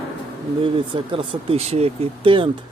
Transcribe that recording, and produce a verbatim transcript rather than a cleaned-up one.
Дивіться, красотища який тент.